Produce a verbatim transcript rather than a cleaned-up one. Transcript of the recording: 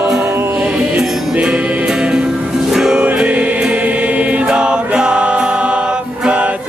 ยินดี ชูลีน้อมรับพระ